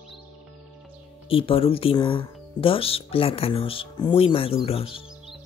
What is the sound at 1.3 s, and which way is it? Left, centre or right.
Speech, centre.